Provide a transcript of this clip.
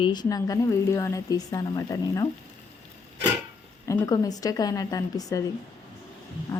వేసినాకనే video అనేది తీస్తాను అనమాట నేను. ఎందుకో మిస్టేక్ అయినట్టు అనిపిస్తుంది.